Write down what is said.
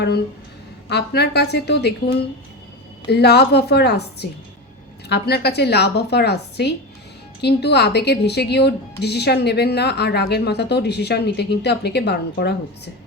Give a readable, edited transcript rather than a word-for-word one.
কারণ আপনার কাছে তো দেখুন লাভ অফার আসছে, আপনার কাছে লাভ অফার আসছেই, কিন্তু আবেগে ভেসে গিয়েও ডিসিশান নেবেন না, আর রাগের মাথাতেও ডিসিশান নিতে কিন্তু আপনাকে বারণ করা হচ্ছে।